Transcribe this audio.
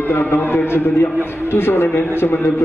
Table d'antenne, c'est-à-dire toujours les mêmes qui mènent le.